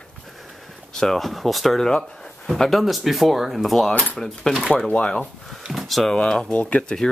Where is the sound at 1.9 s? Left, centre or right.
Centre.